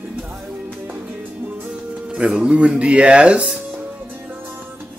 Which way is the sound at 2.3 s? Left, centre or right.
Right.